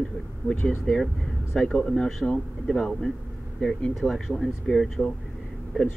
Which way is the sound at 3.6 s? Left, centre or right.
Left.